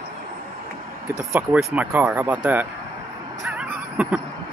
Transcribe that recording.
Get the fuck away from my car. How about that?